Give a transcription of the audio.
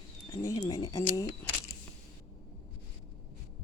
อันนี้เห็นไหมเนี่ย อันนี้